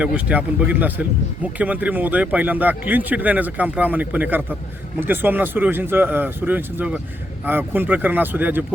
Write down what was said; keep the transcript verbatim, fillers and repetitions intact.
गोष्टी आपण बघितलं असेल, मुख्यमंत्री महोदय पहिल्यांदा क्लीन चिट देण्याचं काम प्रामाणिकपणे करतात. मग ते सोमनाथ सूर्यवंशींचं अं, सूर्यवंशींचं अं, खून प्रकरण असू द्या, जे.